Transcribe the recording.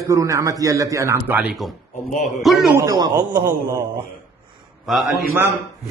اذكروا نعمتي التي أنعمت عليكم. الله. كله توافق. Allah Allah. فالإمام.